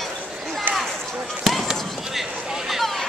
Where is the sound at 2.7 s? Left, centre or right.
Centre.